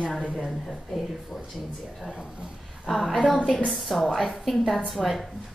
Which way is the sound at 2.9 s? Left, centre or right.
Centre.